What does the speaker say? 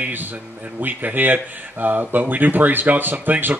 And week ahead. But we do praise God. Some things are